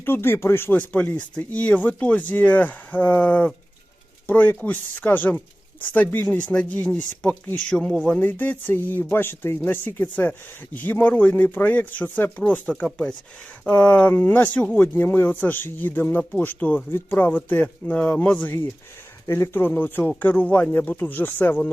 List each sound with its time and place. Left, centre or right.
0.0 s speech: left
19.2 s speech: left
19.6 s speech: left